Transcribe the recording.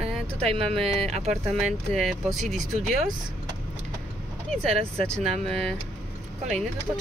Tutaj mamy apartamenty Posidi Studios i zaraz zaczynamy kolejny wypoczynek.